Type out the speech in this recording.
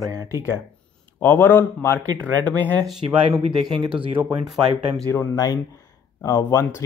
रहे हैं, ठीक है। Overall market red में है। शिबा इनु भी देखेंगे तो 0.5 टाइम 0913।